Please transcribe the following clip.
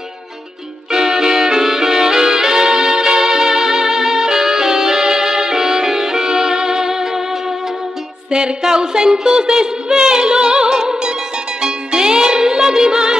Ser causa en tus desvelos, ser lágrima.